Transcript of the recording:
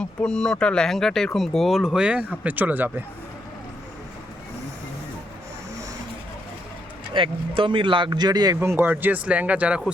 সম্পূর্ণটা লেহেঙ্গাটা এরকম গোল হয়ে আপনি চলে যাবে। একদমই লাক্সারি এবং গর্জিয়াস লেহেঙ্গা। যারা খুব